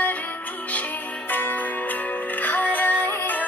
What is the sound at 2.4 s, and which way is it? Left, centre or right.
Music, left.